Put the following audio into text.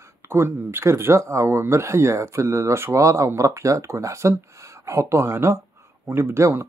تكون مسكرفجة أو مرحية في ال hachoir أو مربية تكون أحسن. نحطوها هنا ونبداو.